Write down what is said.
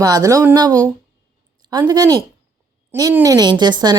బాధలో ఉన్నావు, అందుకని నేనేం చేస్తాను?